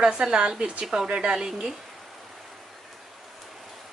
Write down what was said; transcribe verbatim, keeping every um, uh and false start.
थोड़ा सा लाल मिर्ची पाउडर डालेंगे।